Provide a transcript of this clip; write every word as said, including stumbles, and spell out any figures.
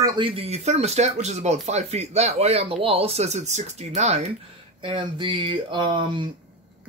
Currently, the thermostat, which is about five feet that way on the wall, says it's sixty-nine, and the um,